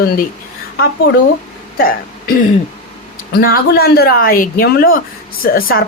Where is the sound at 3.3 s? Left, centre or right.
Left.